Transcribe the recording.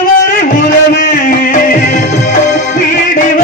வரை உறவு.